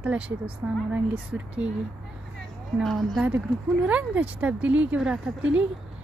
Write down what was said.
کتلی شئ دوستانو، رنګ یې سور کېږي. نو دا د ګروپونو رنګ ده چې تبدیلیږي او را تبدیلیږي.